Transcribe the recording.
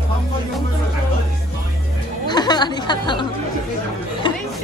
ありがとう。